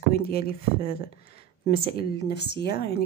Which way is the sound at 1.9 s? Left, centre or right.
Left.